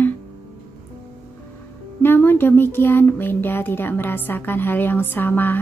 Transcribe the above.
Namun demikian, Wenda tidak merasakan hal yang sama.